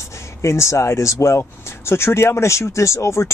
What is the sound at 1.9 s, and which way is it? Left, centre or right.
Speech, left.